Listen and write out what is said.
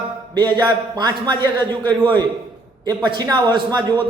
2005માં જે રજૂ કર્યું હોય એ પછીના વર્ષમાં જુઓ.